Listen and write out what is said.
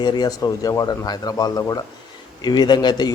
ఏరియాస్లో విజయవాడ అండ్ హైదరాబాద్లో కూడా ఈ విధంగా అయితే.